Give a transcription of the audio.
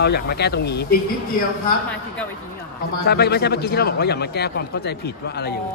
เราอยากมาแก้ตรงนี้ อีกนิดเดียวครับ หมายถึงกับเวทีนี้เหรอคะ ประมาณ ใช่ไม่ใช่เมื่อกี้ที่เราบอกว่าอยากมาแก้ความเข้าใจผิดว่าอะไรอย่าง